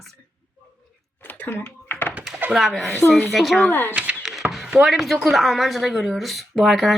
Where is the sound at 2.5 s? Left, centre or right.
Centre.